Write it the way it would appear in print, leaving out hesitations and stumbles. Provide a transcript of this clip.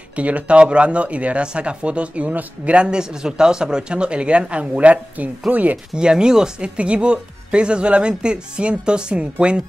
Que yo lo he estado probando y de verdad saca fotos y unos grandes resultados aprovechando el gran angular que incluye. Y amigos, este equipo pesa solamente 150